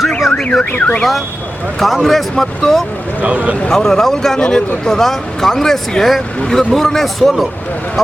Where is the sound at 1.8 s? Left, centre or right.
Centre.